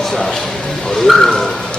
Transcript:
ಅವರೇನು.